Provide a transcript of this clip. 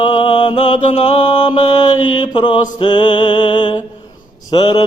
над нами і прости. Серед